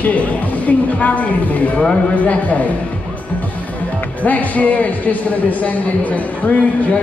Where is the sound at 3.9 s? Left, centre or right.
Left.